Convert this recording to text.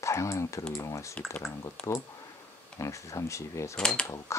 다양한 형태로 이용할 수 있다는 것도 NX30에서 더욱.